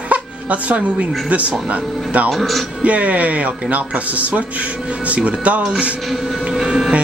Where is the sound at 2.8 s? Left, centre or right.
Right.